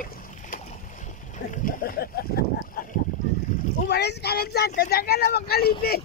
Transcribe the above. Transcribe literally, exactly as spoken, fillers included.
Umalis ka na dyan, kanya ka na makalibing.